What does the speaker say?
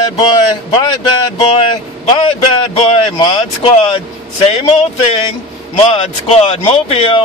Bad boy, bye bad boy, bye bad boy, Mod Squad, same old thing, Mod Squad Mobile.